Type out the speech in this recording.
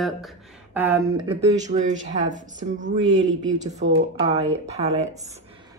Look, Le Bouge Rouge have some really beautiful eye palettes.